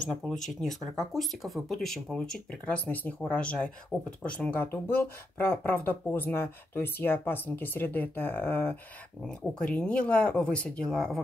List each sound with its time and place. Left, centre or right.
0.0 s speech: centre
2.1 s speech: centre
4.5 s speech: left
9.3 s speech: centre
10.9 s speech: centre